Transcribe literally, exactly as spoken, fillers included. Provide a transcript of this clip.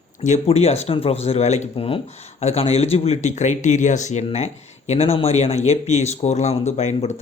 எப்படி assistant professor வேலைக்கு போகணும், அதுக்கான எலிஜிபிலிட்டி க்ரைட்டீரியாஸ் என்ன, என்னென்ன மாதிரியான ஏபிஐ ஸ்கோர்லாம் வந்து பயன்படுத்த.